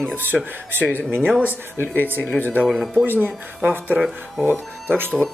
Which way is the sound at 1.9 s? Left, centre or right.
Right.